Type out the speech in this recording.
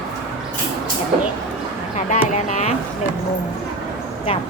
แบบนี้นะคะได้แล้วนะหนึ่งมุม จับ